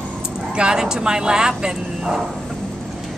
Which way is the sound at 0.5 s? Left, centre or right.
Right.